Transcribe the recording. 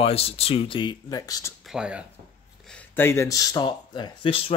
To the next player. They then start this.